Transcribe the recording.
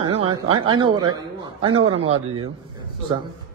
I know what I'm allowed to do. So.